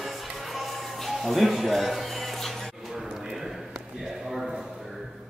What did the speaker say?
Oh, thank you guys. Yeah, order on the third.